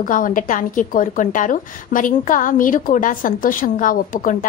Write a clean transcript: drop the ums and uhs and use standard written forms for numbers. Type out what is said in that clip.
ఉండటానికి కోరుకుంటారు. మరి ఇంకా మీరు కూడా సంతోషంగా ఒప్పుకుంటారు.